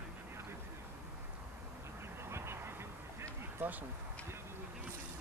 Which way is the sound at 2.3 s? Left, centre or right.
Right.